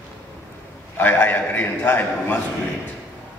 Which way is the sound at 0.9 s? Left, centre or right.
Left.